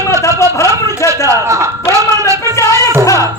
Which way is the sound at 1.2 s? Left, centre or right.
Right.